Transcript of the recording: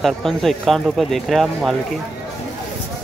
5351 रुपये देख रहे हैं आप माल की।